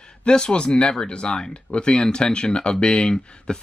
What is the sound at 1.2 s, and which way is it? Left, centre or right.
Speech, centre.